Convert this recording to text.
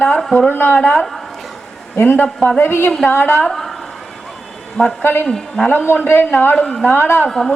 பொருள் நாடார், எந்த பதவியும் நாடார், மக்களின் நலம் ஒன்றே நாடும் நாடார்.